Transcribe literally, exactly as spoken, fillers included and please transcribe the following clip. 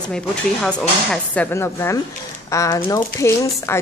Maple Tree House only has seven of them. Uh, no pinks. I